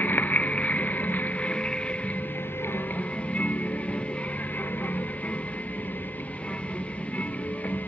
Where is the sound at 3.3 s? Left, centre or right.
Left.